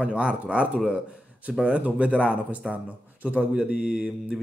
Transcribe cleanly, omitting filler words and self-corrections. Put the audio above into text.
Arthur. Arthur sembra veramente un veterano quest'anno, sotto la guida di